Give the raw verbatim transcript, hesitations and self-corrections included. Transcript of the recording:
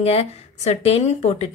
So ten போட்டுட்டு.